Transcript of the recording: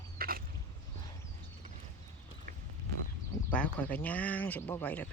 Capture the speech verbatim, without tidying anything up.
ปลาข่อยก็ย่างสิบ่ไหวแล้ว.